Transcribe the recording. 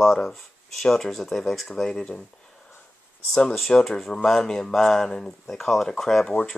Lot of shelters that they've excavated, and some of the shelters remind me of mine, and they call it a crab orchard.